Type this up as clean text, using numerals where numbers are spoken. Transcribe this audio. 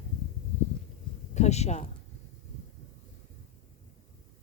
Kaşa.